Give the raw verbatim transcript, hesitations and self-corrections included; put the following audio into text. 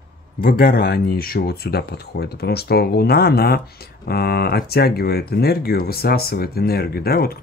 Выгорание еще вот сюда подходит, потому что Луна, она э, оттягивает энергию, высасывает энергию, да, вот.